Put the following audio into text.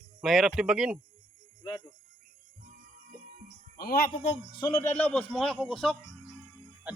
Mahirap tibagin. Sigurado. Manguha po kog sunod adlaw, boss, manguha kog usok.